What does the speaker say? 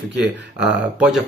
Que pode